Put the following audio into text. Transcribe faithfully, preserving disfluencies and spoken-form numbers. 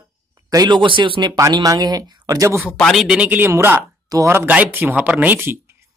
कई लोगों से उसने पानी मांगे हैं और जब उसको पानी देने के लिए मुड़ा तो औरत गायब थी, वहां पर नहीं थी।